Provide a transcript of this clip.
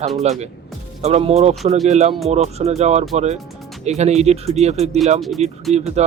লাগে। আমরা মোর অপশনে গেলাম। মোর অপশনে যাওয়ার পরে এখানে এডিট পিডিএফ এ দিলাম। এডিট পিডিএফ এ দেওয়ার।